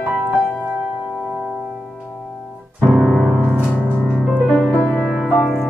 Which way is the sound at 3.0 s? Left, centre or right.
Centre.